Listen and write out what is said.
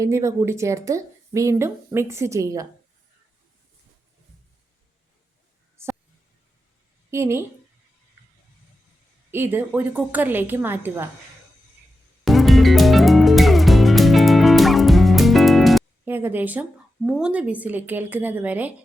എന്നിവ കൂടി ചേർത്ത് വീണ്ടും മിക്സ് ചെയ്യുക. ഇനി ഇത് ഒരു കുക്കറിലേക്ക് മാറ്റുക. ഏകദേശം 3 വിസിൽ കേൾക്കുന്നത് വരെ.